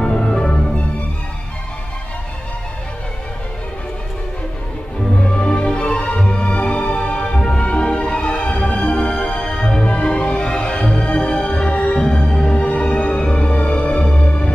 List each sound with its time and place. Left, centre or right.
0.0 s music: centre
5.1 s music: left